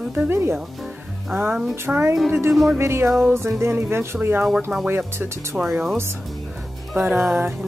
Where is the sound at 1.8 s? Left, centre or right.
Right.